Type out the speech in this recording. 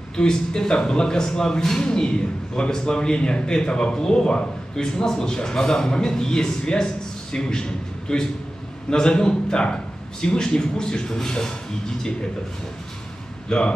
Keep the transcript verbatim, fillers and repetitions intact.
То есть это благословление, благословление этого плова, то есть у нас вот сейчас на данный момент есть связь с Всевышним. То есть назовем так, Всевышний в курсе, что вы сейчас едите этот плов. Да.